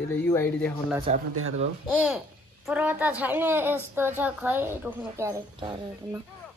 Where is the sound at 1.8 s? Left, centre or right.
Centre.